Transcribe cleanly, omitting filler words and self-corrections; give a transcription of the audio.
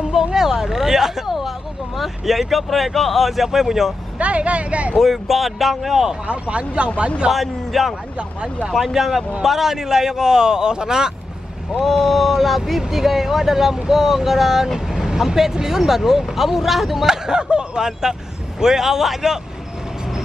Sombong e, wah, dorang. Iya. Tahu awak ko mah. Ya, iko proyek ko, siapo yang punyo? Gaek, gaek, gaek. Oi, gadang yo. Ah, panjang, panjang. Panjang. Panjang, panjang. Panjang. Bara nilainyo ko, sanak? Oh, labiah pitih gaek wak dalam ko anggaran 4 triliun baru. Ah, murah tu mah. Mantap. Woi, awak tu.